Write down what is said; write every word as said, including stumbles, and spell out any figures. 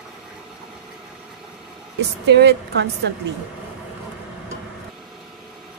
Stir it constantly.